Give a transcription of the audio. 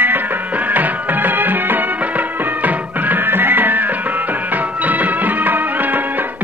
(no speech)